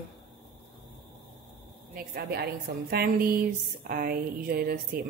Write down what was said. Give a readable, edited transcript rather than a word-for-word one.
Next, I'll be adding some thyme leaves. I usually just take